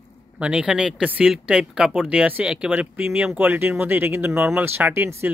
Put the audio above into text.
মানে এখানে একটা সিল্ক টাইপ কাপড় দেওয়া আছে, একেবারে প্রিমিয়াম কোয়ালিটির মধ্যে। এটা কিন্তু normal satin silk.